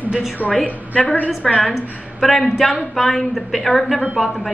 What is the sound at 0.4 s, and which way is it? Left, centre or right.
Speech, right.